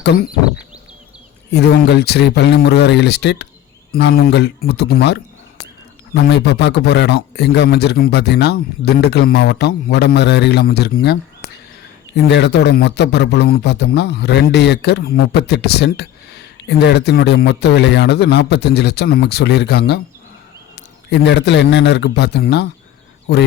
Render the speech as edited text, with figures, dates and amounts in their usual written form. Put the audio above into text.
வணக்கம். இது உங்கள் ஸ்ரீ பழனி முருகா ரியல் எஸ்டேட். நான் உங்கள் முத்துக்குமார். நம்ம இப்போ பார்க்க போகிற இடம் எங்கே அமைஞ்சிருக்குன்னு பார்த்தீங்கன்னா, திண்டுக்கல் மாவட்டம் வடமதுரை அருகில் அமைஞ்சிருக்குங்க. இந்த இடத்தோட மொத்த பரப்பளவுன்னு பார்த்தோம்னா 2 ஏக்கர் 38 சென்ட். இந்த இடத்தினுடைய மொத்த விலையானது 45 லட்சம் நமக்கு சொல்லியிருக்காங்க. இந்த இடத்துல என்னென்ன இருக்குது பார்த்தோம்னா, ஒரு